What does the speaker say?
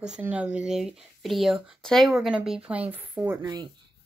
With another video. Today we're going to be playing Fortnite.